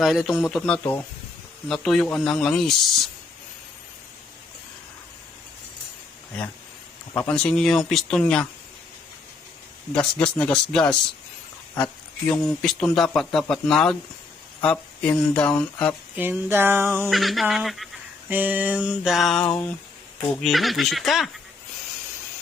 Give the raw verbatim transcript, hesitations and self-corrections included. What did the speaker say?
Dahil itong motor na to, natuyuan ng langis. Ayan. Mapapansin niyo yung piston niya, gasgas na gasgas. At yung piston dapat, dapat nag up and down, up and down, up and down. Pogi mo, buwisit ka.